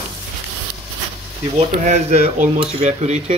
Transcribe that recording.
The water has almost evaporated.